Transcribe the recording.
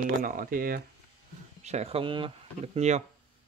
Của nó thì sẽ không được nhiều.